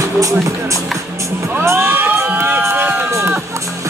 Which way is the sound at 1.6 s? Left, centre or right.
Right.